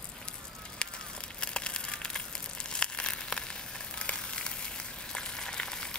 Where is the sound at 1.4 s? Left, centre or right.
Left.